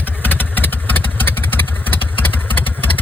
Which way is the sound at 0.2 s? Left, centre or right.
Left.